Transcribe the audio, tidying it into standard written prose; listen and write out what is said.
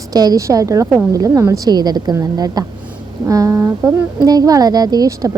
Stylish ആയിട്ടുള്ള ഫോണ്ടിലും നമ്മൾ ചെയ്തെടുക്കുന്നുണ്ട് കേട്ടോ. അപ്പം ഇതെനിക്ക് വളരെയധികം ഇഷ്ടപ്പെട്ടു.